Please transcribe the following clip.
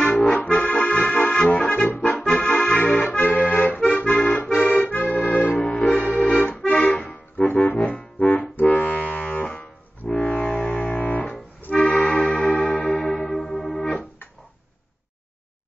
(no speech)